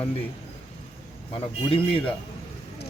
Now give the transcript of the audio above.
మంది మన గుడి మీద.